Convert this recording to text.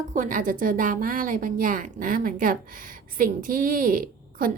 คุณอาจจะเจอดราม่าอะไรบางอย่างนะ เหมือนกับสิ่งที่คน